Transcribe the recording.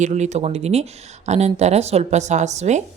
ಈರುಳ್ಳಿ ತೊಗೊಂಡಿದ್ದೀನಿ. ಅನಂತರ ಸ್ವಲ್ಪ ಸಾಸಿವೆ.